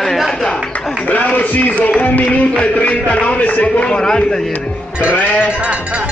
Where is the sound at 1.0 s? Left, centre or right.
Left.